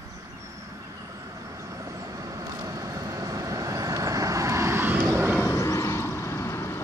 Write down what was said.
(no speech)